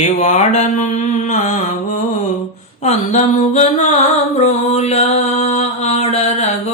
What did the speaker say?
వాడనున్నావో అందముగా నా మ్రోల ఆడర.